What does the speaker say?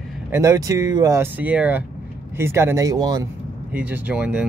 An 02 Sierra, he's got an 8.1. He just joined in.